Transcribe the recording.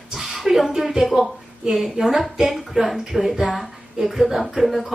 잘 연결되고, 예, 연합된 그러한 교회다. 예, 그러면.